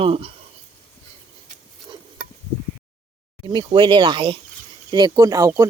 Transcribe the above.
มีควายหลายๆ สิได้ก้นเอาก้น